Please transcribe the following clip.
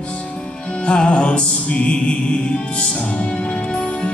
How sweet the sound.